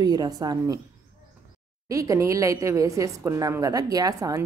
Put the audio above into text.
ఈ రసాన్ని. ఇక నీళ్ళు అయితే వేసేసుకున్నాం కదా, గ్యాస్ ఆన్.